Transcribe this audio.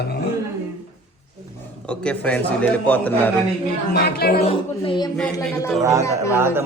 Okay friends, వీళ్ళు వెళ్ళిపోతున్నారు. మీకు మాకు తోడు, మేము మీకు తోడు. రాధ.